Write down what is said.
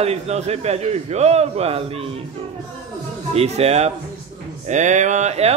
Arlindo, senão você perde o jogo, Arlindo. Isso é